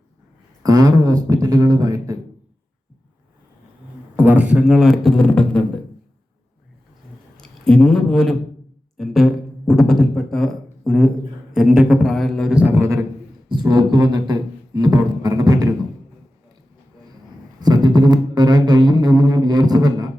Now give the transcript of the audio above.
ആറ് ഹോസ്പിറ്റലുകളുമായിട്ട് വർഷങ്ങളായിട്ടുള്ളൊരു ബന്ധമുണ്ട്. ഇന്ന് പോലും എൻ്റെ കുടുംബത്തിൽപ്പെട്ട ഒരു, എൻ്റെയൊക്കെ പ്രായമുള്ള ഒരു സഹോദരൻ സ്ട്രോക്ക് വന്നിട്ട് ഇന്നിപ്പോൾ മരണപ്പെട്ടിരുന്നു. സത്യത്തിൽ വരാൻ കഴിയും എന്ന് ഞാൻ വിചാരിച്ചതല്ല.